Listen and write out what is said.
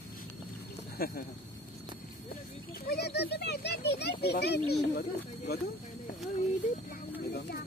Kuya, dirty, dirty, dirty. Go doon. Go doon.